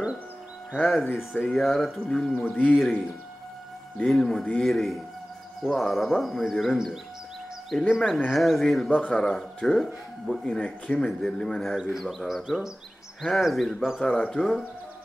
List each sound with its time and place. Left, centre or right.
0.8 s speech: centre
2.3 s speech: left
2.7 s speech: centre
4.1 s speech: centre
8.9 s speech: left
9.2 s speech: centre
11.7 s speech: centre